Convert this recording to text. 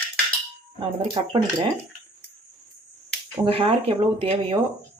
நான் இந்த மாதிரி கட் பண்ணிக்கிறேன். உங்கள் ஹேருக்கு எவ்வளோ தேவையோ.